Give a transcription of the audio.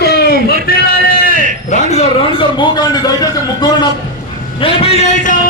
రండి సార్, రండి సార్, మూకండి దయచేసి ముగ్గురు.